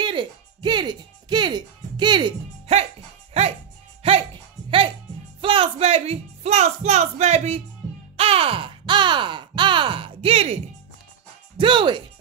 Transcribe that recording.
Get it, get it, get it, get it. Hey, hey, hey, hey. Floss, baby. Floss, floss, baby. Ah, ah, ah. Get it. Do it.